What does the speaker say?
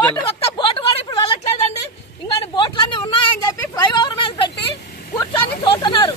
ఒక్క బోటు కూడా ఇప్పుడు వెళ్ళట్లేదండి. ఇంకా బోట్లన్నీ ఉన్నాయని చెప్పి ఫ్లైఓవర్ మీద పెట్టి కూర్చొని చూస్తున్నారు.